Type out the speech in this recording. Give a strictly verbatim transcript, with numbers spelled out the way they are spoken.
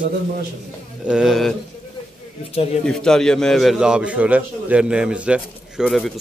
Kadar maaş alır. Ee, İftar yemeği. İftar yemeği verdi abi şöyle derneğimizde. Şöyle bir